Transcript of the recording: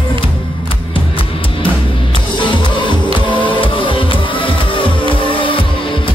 (no speech)